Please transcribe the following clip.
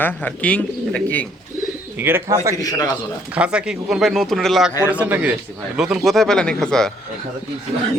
হ্যাঁ, আর কিং? এটা king. King এটা খাঁচা কি? 3500 টাকা জোড়া। খাঁচা কি খোকন ভাই নতুন এটা লাগ করেছেন হ্যাঁ, নতুন নাকি? নিয়েছি ভাই। নতুন কোথায় পেলেন এই খাঁচা? এই খাঁচা কিনছি ভাই।